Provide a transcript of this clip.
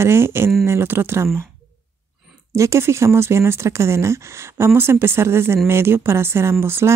Haré en el otro tramo. Ya que fijamos bien nuestra cadena, vamos a empezar desde el medio para hacer ambos lados.